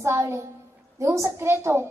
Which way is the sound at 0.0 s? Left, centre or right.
Right.